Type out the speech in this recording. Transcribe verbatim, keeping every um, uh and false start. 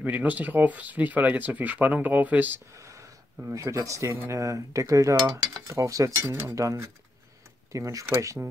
Damit die Nuss nicht rausfliegt, weil da jetzt so viel Spannung drauf ist. Ich werde jetzt den äh, Deckel da draufsetzen und dann dementsprechend.